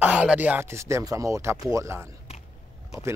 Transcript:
All of the artists them from out of Portland. Up in